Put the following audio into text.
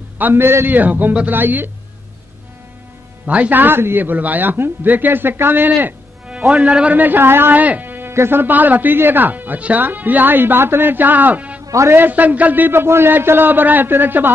अब मेरे लिए हुक्म बतलाइए। भाई साहब इसलिए बुलवाया हूँ। देखे सिक्का मैंने और नरवर में चढ़ाया है किशनपाल भतीजे का। अच्छा। यही बात में चाह। अरे संकल दीपक को ले चलो बराए तेरे चबा।